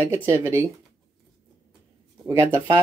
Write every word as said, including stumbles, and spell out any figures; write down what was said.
Negativity. We got the Five.